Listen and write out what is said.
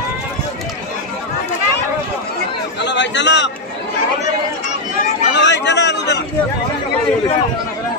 ଚାଲ ଭାଇ, ଚାଲ। ଚାଲ ଭାଇ, ଚାଲ, ଆଗକୁ ଚାଲ।